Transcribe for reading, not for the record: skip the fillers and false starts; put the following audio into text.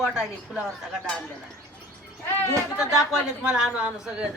वाटायली फुलावरचा गड्डा आणलेला. झोपी तर दाखवायलेत मला आणू आणू सगळे.